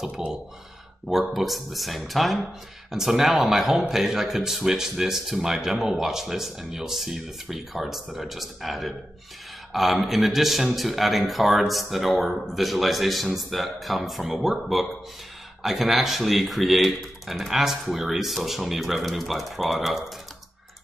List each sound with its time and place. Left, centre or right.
0.0 s a man's voice: centre